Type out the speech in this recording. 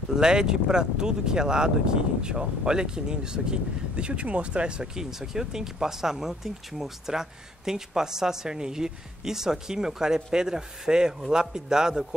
LED pra tudo que é lado aqui, gente, ó. Olha que lindo isso aqui. Deixa eu te mostrar isso aqui. Isso aqui eu tenho que passar a mão, eu tenho que te mostrar, tenho que te passar essa energia. Isso aqui, meu cara, é pedra ferro, lapidada.